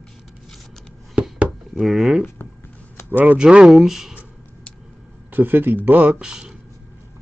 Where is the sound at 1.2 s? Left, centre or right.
Right.